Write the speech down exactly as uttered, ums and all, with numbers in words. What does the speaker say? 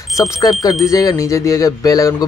Subscribe कर दीजिएगा, नीचे दिए गए बेल आइकन को।